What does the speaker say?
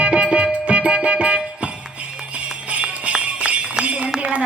நன்றி நன்றி.